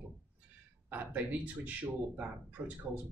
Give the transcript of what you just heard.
They need to ensure that protocols and